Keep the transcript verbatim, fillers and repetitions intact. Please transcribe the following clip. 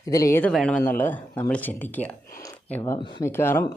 ഇതിലേത് വേണമെന്നുള്ളത് നമ്മൾ ചിന്തിക്കുക. ഇപ്പം മിക്കവാറും.